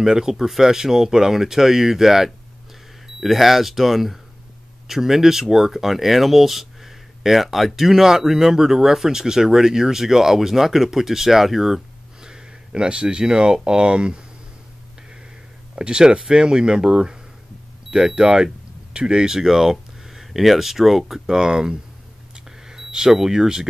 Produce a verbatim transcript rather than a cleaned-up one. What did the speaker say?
Medical professional, but I'm gonna tell you that it has done tremendous work on animals. And I do not remember the reference 'cause I read it years ago. I was not gonna put this out here. And I says, you know, um, I just had a family member that died two days ago, and he had a stroke, um, several years ago.